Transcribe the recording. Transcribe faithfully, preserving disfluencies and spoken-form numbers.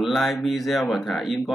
Like video và thả in.